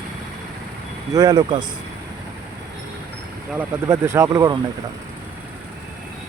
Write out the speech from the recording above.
జోయాలుక్కాస్ చాలా పెద్ద పెద్ద షాపులు కూడా ఉన్నాయి ఇక్కడ.